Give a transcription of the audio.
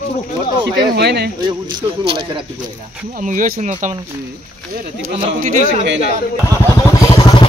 Time হোৱাই নাই। আমি গৈছোঁ 9টামান। আমাৰ কুটি দিছোঁ।